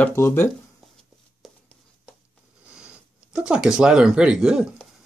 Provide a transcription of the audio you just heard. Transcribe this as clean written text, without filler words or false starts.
Up a little bit. Looks like it's lathering pretty good.